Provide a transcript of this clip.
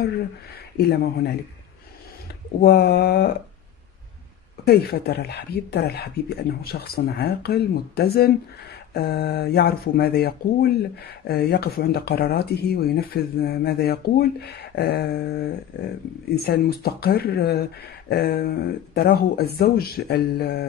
إلى ما هنالك. وكيف ترى الحبيب؟ ترى الحبيب بأنه شخص عاقل متزن، يعرف ماذا يقول، يقف عند قراراته وينفذ ماذا يقول، إنسان مستقر، تراه الزوج.